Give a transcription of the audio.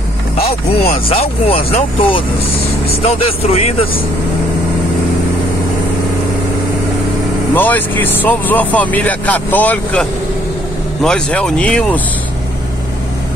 Algumas, não todas, estão destruídas. Nós que somos uma família católica, nós reunimos.